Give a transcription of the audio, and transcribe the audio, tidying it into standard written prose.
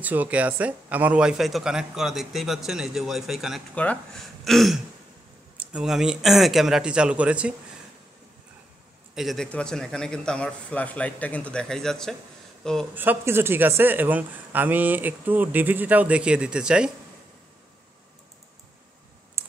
ওকে আছে। আমার ওয়াইফাই তো কানেক্ট করা দেখতেই পাচ্ছেন, এই যে ওয়াইফাই কানেক্ট করা, এবং আমি ক্যামেরাটি চালু করেছি। এই যে দেখতে পাচ্ছেন এখানে কিন্তু আমার ফ্ল্যাশ লাইটটা কিন্তু দেখাই যাচ্ছে। তো সব কিছু ঠিক আছে। এবং আমি একটু ডিভিডিটাও দেখিয়ে দিতে চাই।